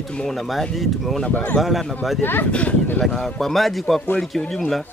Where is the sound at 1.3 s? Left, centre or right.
Left.